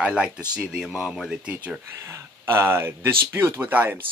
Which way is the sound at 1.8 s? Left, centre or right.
Right.